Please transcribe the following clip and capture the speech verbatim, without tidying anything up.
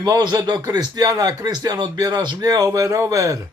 Może do Krystiana. Krystian, odbierasz mnie? Over, over.